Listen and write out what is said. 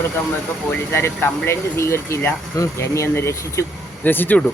കൊടുക്കാൻ പോയപ്പോൾ പോലീസുകാർ കംപ്ലൈന്റ് സ്വീകരിച്ചില്ല. എന്നെ ഒന്ന് രക്ഷിച്ചു. രക്ഷിച്ചു വിട്ടു.